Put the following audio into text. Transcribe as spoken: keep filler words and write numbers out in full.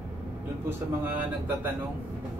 Doon po sa mga nagtatanong kung